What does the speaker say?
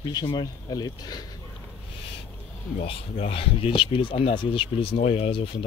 Spiel schon mal erlebt? Ja, jedes Spiel ist anders, jedes Spiel ist neu. Also von